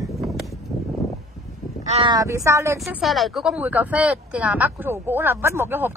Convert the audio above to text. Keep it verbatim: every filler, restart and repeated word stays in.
À, vì sao lên chiếc xe này cứ có mùi cà phê thì là bác chủ cũ là vứt một cái hộp.